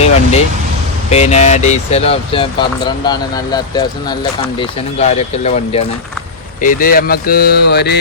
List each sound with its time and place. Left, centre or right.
0.0 s vehicle: centre
1.1 s speech: centre